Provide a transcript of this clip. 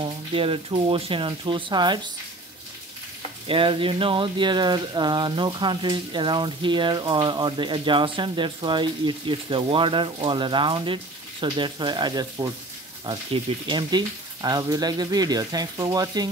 There are two oceans on two sides. As you know, there are no countries around here or the adjacent. That's why it's the water all around it. So that's why I just put keep it empty. I hope you like the video. Thanks for watching.